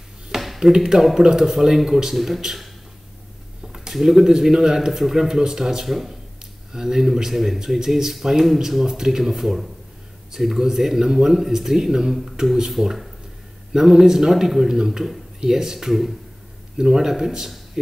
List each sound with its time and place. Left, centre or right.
0.6 s speech: centre
3.6 s a sound: centre
3.9 s speech: centre